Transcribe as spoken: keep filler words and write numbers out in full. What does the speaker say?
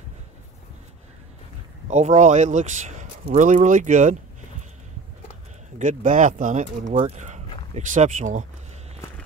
Overall, it looks really, really good. A good bath on it would work exceptional.